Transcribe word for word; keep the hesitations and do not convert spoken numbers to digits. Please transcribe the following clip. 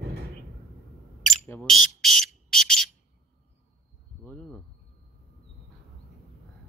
क्या बोलो? बोलो ना।